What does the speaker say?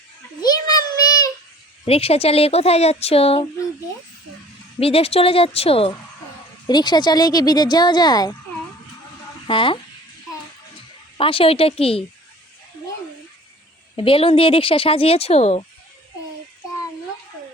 জি mummy. রিক্সা চালিয়ে কোথায় যাচ্ছ? বিদেশ। বিদেশ চলে যাচ্ছ? রিক্সা চালিয়ে কি বিদেশ যাওয়া যায়? হ্যাঁ। হ্যাঁ। পাশে ওইটা কি? বেলুন। বেলুন দিয়ে রিক্সা সাজিয়েছো? এটা।